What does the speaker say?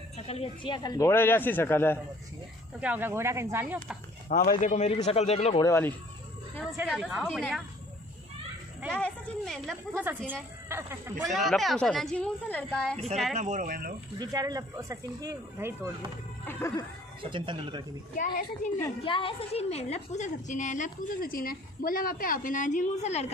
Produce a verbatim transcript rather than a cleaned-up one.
शक्ल भी अच्छी है, अकल घोड़े जैसी शक्ल है। तो क्या होगा, घोड़ा का इंसान नहीं होता? हाँ भाई देखो मेरी भी शक्ल देख लो, घोड़े वाली। अच्छे से दिखाओ बढ़िया। क्या है सचिन में? लप्पू सा सचिन है। लप्पू सा झिंगूर सा लड़का है। बेचारे इतना बोर हो गए हम लोग। बेचारे सचिन की भाई तोड़ दी। सचिन तेंदुलकर की भी। क्या है सचिन में? क्या है सचिन में? लप्पू सा सचिन है, लप्पू सा सचिन है। बोला वहाँ पे आप ना झिंगूर सा लड़का।